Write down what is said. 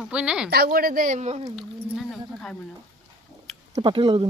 ତାକୁ ଗୋଟେ ଦେ। ଖାଇବୁନି। ପାଟିରେ ଲାଗୁଛି।